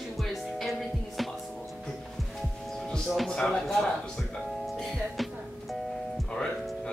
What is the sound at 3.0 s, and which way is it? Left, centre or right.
Speech, centre.